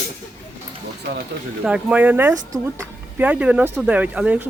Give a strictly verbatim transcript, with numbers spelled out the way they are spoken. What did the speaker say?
Оксана теж любить. Так, майонез тут п'ять дев'яносто дев'ять, але якщо